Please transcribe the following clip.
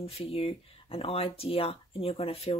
For you, an idea, and you're going to feel